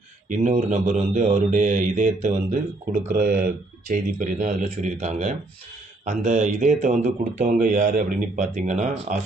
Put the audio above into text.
இன்னொரு நபர் வந்து அவருடைய இதயத்தை வந்து கொடுக்குற செய்தி பற்றி தான் அதில் சொல்லியிருக்காங்க. அந்த இதயத்தை வந்து கொடுத்தவங்க யார் அப்படின்னு பார்த்தீங்கன்னா,